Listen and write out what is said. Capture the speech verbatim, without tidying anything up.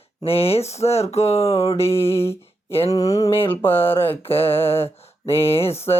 நேசர் கொடி என்மேல் பறக்க நேச.